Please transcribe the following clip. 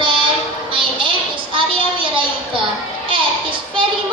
My name is Arya Wirayuda and it's very